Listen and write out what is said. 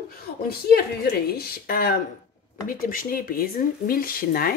Und hier rühre ich mit dem Schneebesen Milch hinein.